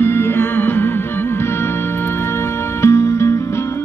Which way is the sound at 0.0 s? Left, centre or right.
Left.